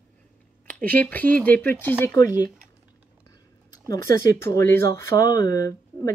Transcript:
J'ai pris des petits écoliers. Donc ça, c'est pour les enfants.